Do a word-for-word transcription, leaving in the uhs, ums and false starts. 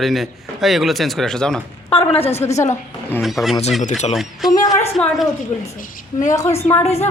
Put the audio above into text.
নে, এই এগুলো চেঞ্জ করে আসো, যাও না। পারবো না চেঞ্জ করতে, চলো। হুম, পারবো না চেঞ্জ করতে, চলো। তুমি আমার স্মার্ট হতে বলেছো, মেয়ে এখন স্মার্ট হয়েছে।